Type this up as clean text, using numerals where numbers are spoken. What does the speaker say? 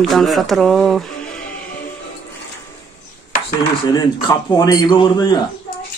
نبداو نفطرو. Senin Capone gibi vurdun ya.